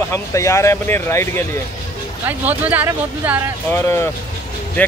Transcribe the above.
हम तैयार हैं अपनी राइड के लिए। भाई बहुत मजा आ रहा है, बहुत मजा आ रहा है। और।